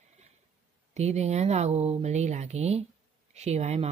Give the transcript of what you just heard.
ဒီသင်ခန်းစာကိုမလေ့လာခင်ရှေ့ပိုင်းမှာ။